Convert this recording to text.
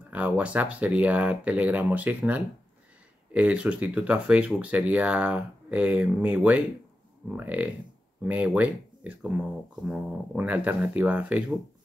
A WhatsApp sería Telegram o Signal. El sustituto a Facebook sería MeWe, es como una alternativa a Facebook.